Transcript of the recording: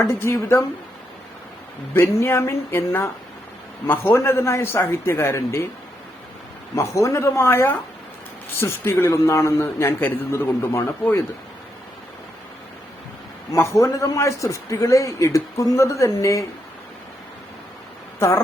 ആടുജീവിതം ബെന്യാമിൻ എന്ന മഹോന്നതനായ സാഹിത്യകാരന്റെ മഹോന്നതമായ സൃഷ്ടികളിലൊന്നാണെന്ന് ഞാൻ കരുതുന്നത് കൊണ്ടുമാണ് പോയത്. മഹോന്നതമായ സൃഷ്ടികളെ എടുക്കുന്നത് തന്നെ തറ.